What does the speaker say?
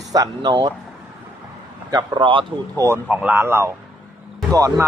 สันโนต กับล้อ two-tone ของร้านเรา ก่อนมา